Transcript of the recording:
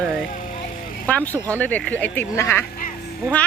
ความสุขของเด็กๆคือไอติมนะคะ บูพา